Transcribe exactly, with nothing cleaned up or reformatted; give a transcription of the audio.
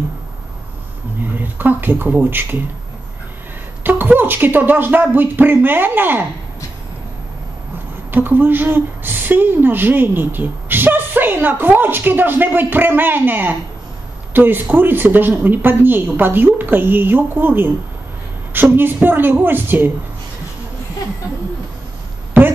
Он говорит, как и квочки? Так квочки-то должна быть при мене. Так вы же сына жените. Что сына? Квочки должны быть при мене. То есть курицы должны, под нею, под юбкой ее куры, чтобы не сперли гости.